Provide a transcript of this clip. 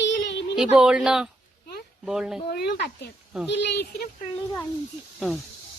ഈ ബോളിനോ? ബോളിന്? ബോളിനും 10. ഈ ലേസിന് ഫുള്ള് 5. ആ.